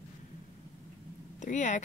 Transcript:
3x.